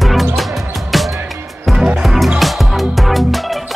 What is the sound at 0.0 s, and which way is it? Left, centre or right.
Music, centre.